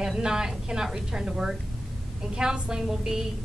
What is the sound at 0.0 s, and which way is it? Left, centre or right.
A woman's voice, centre.